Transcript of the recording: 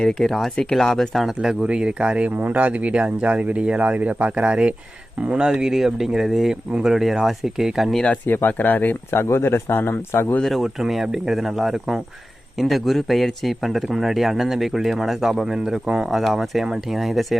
இருக்குது. ராசிக்கு லாபஸ்தானத்தில் குரு இருக்கார். மூன்றாவது வீடு, அஞ்சாவது வீடு, ஏழாவது வீடை பார்க்குறாரு. மூணாவது வீடு அப்படிங்கிறது உங்களுடைய ராசிக்கு கன்னி ராசியை பார்க்குறாரு. சகோதர ஸ்தானம், சகோதர ஒற்றுமை அப்படிங்கிறது நல்லாயிருக்கும். இந்த குரு பெயர்ச்சி பண்ணுறதுக்கு முன்னாடி அண்ணன் தம்பிக்குள்ளேயே மனஸ்தாபம் இருந்திருக்கும். அதை அவன் செய்ய மாட்டேங்கிறான், இதை செய்ய